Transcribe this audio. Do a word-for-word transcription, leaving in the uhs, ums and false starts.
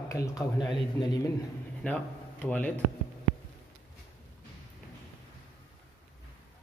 كنلقاو هنا على يدنا اليمين هنا طواليت.